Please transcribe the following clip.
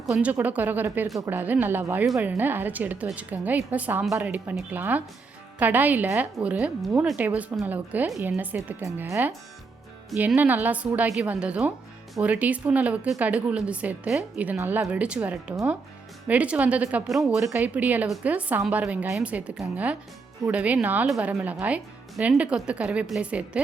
கொஞ்சம் கூட கொரகொரப்பே இருக்கக்கூடாது. நல்லா வழுவழுன்னு அரைச்சி எடுத்து வச்சுக்கோங்க. இப்போ சாம்பார் ரெடி பண்ணிக்கலாம். கடாயில் ஒரு 3 டேபிள் ஸ்பூன் அளவுக்கு எண்ணெய் சேர்த்துக்கோங்க. எண்ணெய் நல்லா சூடாகி வந்ததும் 1 டீஸ்பூன் அளவுக்கு கடுகு உளுந்து சேர்த்து இது நல்லா வெடித்து வரட்டும். வெடித்து வந்ததுக்கப்புறம் ஒரு கைப்பிடி அளவுக்கு சாம்பார் வெங்காயம் சேர்த்துக்கோங்க. கூடவே 4 வரமிளகாய், 2 கொத்து கருவேப்பிலை சேர்த்து.